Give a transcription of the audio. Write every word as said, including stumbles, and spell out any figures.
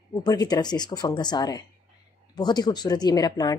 ऊपर की तरफ से इसको फंगस आ रहा है। बहुत ही खूबसूरत ये मेरा प्लांट।